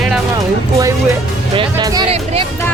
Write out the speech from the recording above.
મેળામાં હુડકું આવ્યું છે, બ્રેક ડાન્સ. Break.